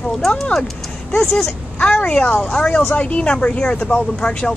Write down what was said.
Dog. This is Ariel. Ariel's ID number here at the Baldwin Park Shelter.